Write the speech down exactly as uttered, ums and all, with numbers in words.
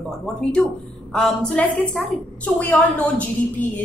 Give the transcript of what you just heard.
About what we do. Um, so let's get started. So we all know G D P.